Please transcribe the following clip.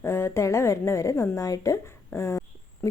തിള വരണ വരെ നന്നായിട്ട്.